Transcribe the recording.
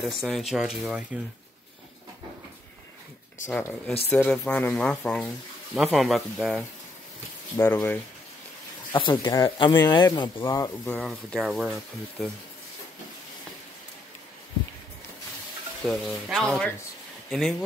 The same charger like him. So instead of finding my phone about to die, by the way. I forgot. I mean, I had my block, but I forgot where I put the chargers. And it